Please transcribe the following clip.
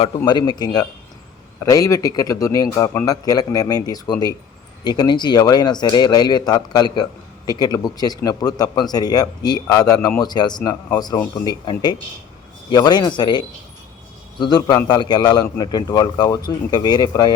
పాటు మరీ ముఖ్యంగా రైల్వే టికెట్ల దుర్వినియోగం కాకుండా కీలక నిర్ణయం తీసుకుంది. ఇక నుంచి ఎవరైనా సరే రైల్వే తాత్కాలిక టికెట్లు బుక్ చేసుకున్నప్పుడు తప్పనిసరిగా ఈ ఆధార్ నమోదు చేయాల్సిన అవసరం ఉంటుంది. అంటే ఎవరైనా సరే సుదూర ప్రాంతాలకు వెళ్ళాలనుకునేటువంటి వాళ్ళు కావచ్చు, ఇంకా వేరే.